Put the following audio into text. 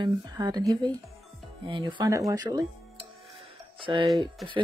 Hard and heavy, and you'll find out why shortly. So the first